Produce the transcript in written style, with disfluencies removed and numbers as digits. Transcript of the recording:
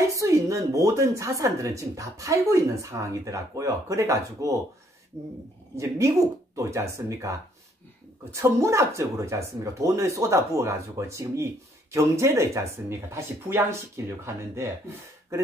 할 수 있는 모든 자산들은 지금 다 팔고 있는 상황이더라고요. 그래가지고 이제 미국도 있지 않습니까? 그 천문학적으로 있지 않습니까? 돈을 쏟아 부어가지고 지금 이 경제를 있지 않습니까? 다시 부양시키려고 하는데.